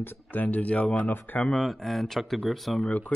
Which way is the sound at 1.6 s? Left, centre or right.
Centre.